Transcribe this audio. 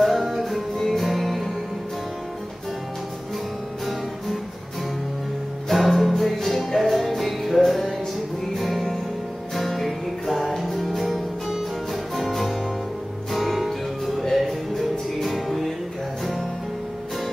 คนนี้ แต่ทำไมฉันเองไม่เคยจะหนี ไปให้ไกล ให้ตัวเองบางทีเหมือนกัน